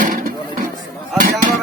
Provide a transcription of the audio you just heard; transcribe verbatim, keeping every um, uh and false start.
আজ।